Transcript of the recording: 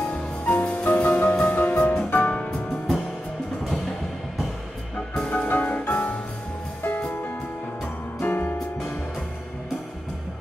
(no speech)